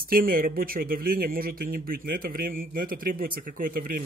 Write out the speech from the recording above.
Системе рабочего давления может и не быть. На это требуется какое-то время.